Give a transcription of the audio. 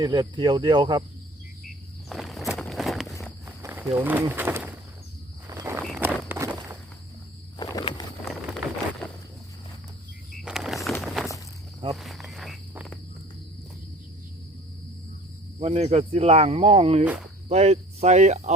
นี่แหละเที่ยวเดียวครับ เที่ยวหนึ่ง ครับ วันนี้ก็สิล้างมองนี่ไปใส่เอา